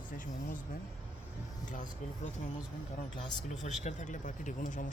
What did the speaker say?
সেই সময় মুছবেন, গ্লাসগুলো প্রথমে মুছবেন, কারণ গ্লাসগুলো পরিষ্কার থাকলে পাখিটি কোনো সমস্যা।